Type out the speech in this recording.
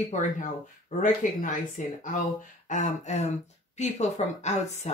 People are now recognizing how people from outside.